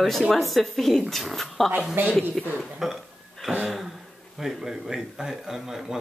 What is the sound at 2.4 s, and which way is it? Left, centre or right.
Speech, centre.